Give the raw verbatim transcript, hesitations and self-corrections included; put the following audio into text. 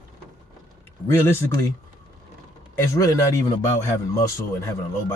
Realistically, it's really not even about having muscle and having a low body.